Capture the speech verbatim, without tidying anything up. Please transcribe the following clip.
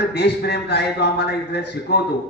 देशप्रेम काय आहे तो आम्हाला इथे शिकवतो.